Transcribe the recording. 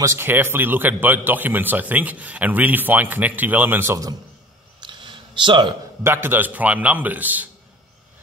Must carefully look at both documents, I think, and really find connective elements of them. So, back to those prime numbers.